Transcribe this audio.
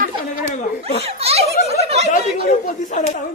ꯁꯥꯟꯅꯈ꯭ꯔꯦꯕ꯫ ꯗꯥ ꯗꯤꯡꯒꯣꯅ ꯄꯣꯠꯇꯤ ꯁꯥꯟꯅ꯫